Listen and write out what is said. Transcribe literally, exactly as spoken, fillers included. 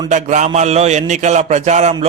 గ్రామాల్లో ఎన్నికల ప్రచారంలో.